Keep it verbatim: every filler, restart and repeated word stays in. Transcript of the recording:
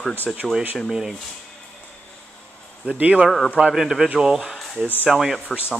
Situation, meaning the dealer or private individual is selling it for some.